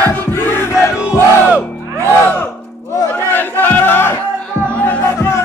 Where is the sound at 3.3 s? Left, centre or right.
Left.